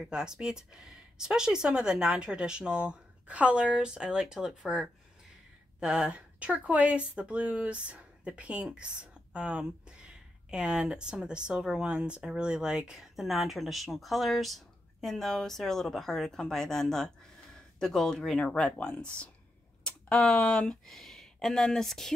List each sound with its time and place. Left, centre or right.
0.0 s a woman's voice: centre